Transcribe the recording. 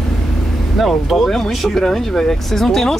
Não, o bagulho é muito grande, velho. É que vocês não têm noção.